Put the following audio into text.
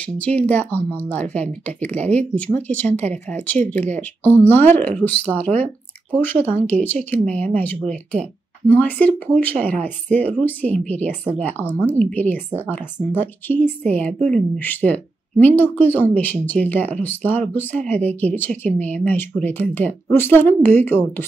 İldə almanlar və müttəfiqləri hücuma keçən tərəfə çevrilir. Onlar rusları Polşadan geri çəkilməyə məcbur etdi. Müasir Polşa ərazisi Rusiya imperiyası və Alman imperiyası arasında iki hissəyə bölünmüşdü. 1915-ci ildə ruslar bu sərhədə geri çəkilməyə məcbur edildi. Rusların böyük ordusu.